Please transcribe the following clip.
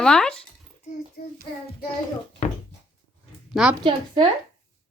Var? Ne yapacaksın?